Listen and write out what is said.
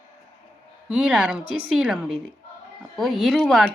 ஈல ஆரம்பித்து சீல முடியுது. அப்போது இருவாட்சி.